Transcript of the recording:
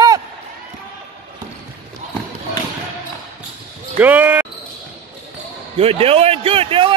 Up. Good. Good, Dylan. Good, Dylan.